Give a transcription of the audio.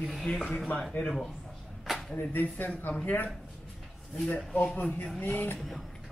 Here is my elbow. And then this hand come here, and then open his knee.